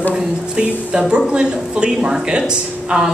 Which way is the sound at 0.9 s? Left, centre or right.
Centre.